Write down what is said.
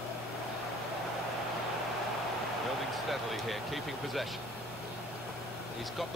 Building steadily here, keeping possession. He's got